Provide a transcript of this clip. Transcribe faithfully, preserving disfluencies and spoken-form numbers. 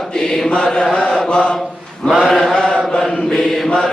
مرحبا مرحبا.